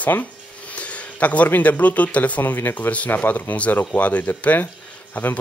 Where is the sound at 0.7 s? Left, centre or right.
Left.